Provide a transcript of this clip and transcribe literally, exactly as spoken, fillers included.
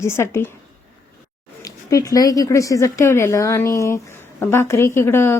भाजीसाठी. पिठलं एकीकडे शिजत ठेवलेलं आणि भाकरी एकीकडं.